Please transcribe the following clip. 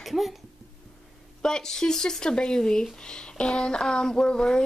Come on. But she's just a baby, and we're worried.